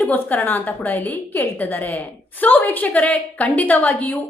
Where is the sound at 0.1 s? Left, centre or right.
Left.